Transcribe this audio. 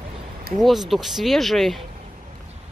Воздух свежий.